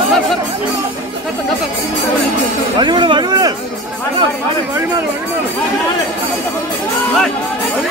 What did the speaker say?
വഴിവിട് വഴിവിട്. വഴിമാറ് വഴിമാറ്.